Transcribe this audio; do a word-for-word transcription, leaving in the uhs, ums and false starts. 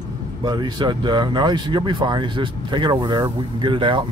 But he said, uh, no, he said, you'll be fine. He says, take it over there. We can get it out.